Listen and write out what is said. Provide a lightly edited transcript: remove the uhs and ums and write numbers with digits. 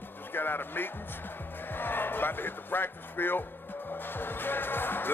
Just got out of meetings. About to hit the practice field.